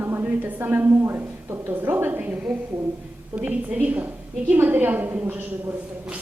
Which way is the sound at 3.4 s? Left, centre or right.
Right.